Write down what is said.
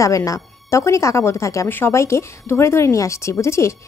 যাবেন না। তখনই কাকা বলতে থাকে, আমি সবাইকে ধরে ধরে নিয়ে আসছি, বুঝেছিস?